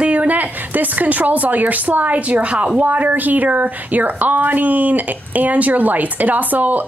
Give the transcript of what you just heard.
The unit. This controls all your slides, your hot water heater, your awning, and your lights. It also